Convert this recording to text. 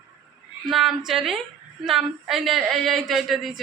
নাম চেরি, নাম, এই নে, এই তো এইটা দিয়েছি।